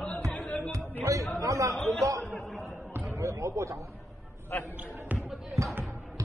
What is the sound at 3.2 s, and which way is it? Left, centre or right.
Speech, right.